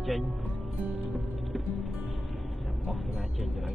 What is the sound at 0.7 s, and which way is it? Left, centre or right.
Music, right.